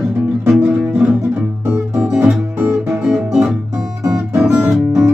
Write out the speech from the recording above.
(no speech)